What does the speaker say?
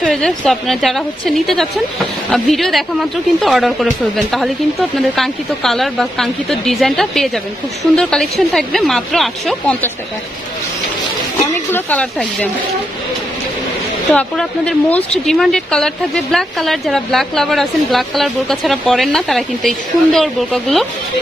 হয়ে যায়। তো আপনারা যারা হচ্ছে নিতে যাচ্ছেন, ভিডিও দেখা মাত্র কিন্তু অর্ডার করে ফেলবেন, তাহলে কিন্তু আপনাদের কাঙ্ক্ষিত কালার বা কাঙ্ক্ষিত ডিজাইনটা পেয়ে যাবেন। খুব সুন্দর কালেকশন থাকবে মাত্র 850 টাকা। অনেকগুলো কালার থাকবে। তো আপুরা আপনাদের most demanded colour থাকবে ব্ল্যাক কালার। যারা ব্ল্যাক লাভার আছেন, ব্ল্যাক কালার বোরকা ছাড়া পরেন না, তারা কিন্তু এই সুন্দর বোরকাগুলো।